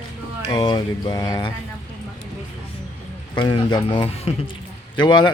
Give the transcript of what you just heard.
Oh, di ba? Sana po maubos aking Paninda mo. Tiwala.